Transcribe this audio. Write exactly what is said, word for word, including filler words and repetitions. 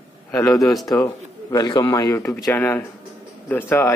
Hello दोस्तों, welcome my YouTube channel. दोस्तों।